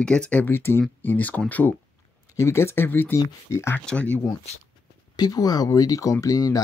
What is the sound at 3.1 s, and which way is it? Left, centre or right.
Speech, left.